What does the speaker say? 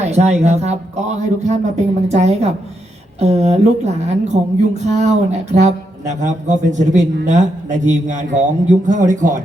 ใช่ครับ นะครับ ก็ให้ทุกท่านมาเป็นกำลังใจให้กับ ลูกหลานของยุ้งข้าวนะครับ นะครับ ก็เป็นศิลปินนะในทีมงานของยุ้งข้าวเรคคอร์ด